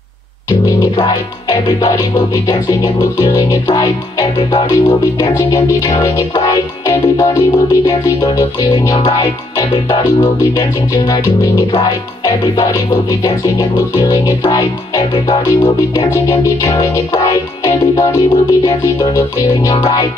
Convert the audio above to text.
Doing it right. Everybody will be dancing and we're feeling it right. Everybody will be dancing and be doing it right. Everybody will be dancing and we're feeling alright. Everybody will be dancing tonight, doing it right. Everybody will be dancing and we're feeling it right. Everybody will be dancing and be doing it right. Everybody will be dancing and we're feeling alright.